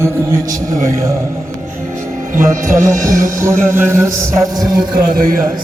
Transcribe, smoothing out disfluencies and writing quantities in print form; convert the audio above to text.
మించినవయ్యా. మా తలంపులు కూడా నాయన సాధ్యము కాదయ్యా.